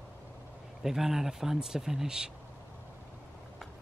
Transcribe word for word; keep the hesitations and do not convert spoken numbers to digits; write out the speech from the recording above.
They've run out of funds to finish.